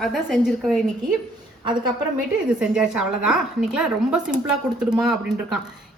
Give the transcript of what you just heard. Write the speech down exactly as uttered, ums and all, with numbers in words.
அதான் செஞ்சுருக்கிறேன் இன்னைக்கு. அதுக்கப்புறமேட்டு இது செஞ்சாச்சு, அவ்வளோதான். இன்றைக்கெலாம் ரொம்ப சிம்பிளாக கொடுத்துடுமா அப்படின்னு இருக்கான்.